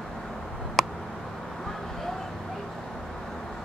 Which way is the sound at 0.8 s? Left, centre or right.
Centre.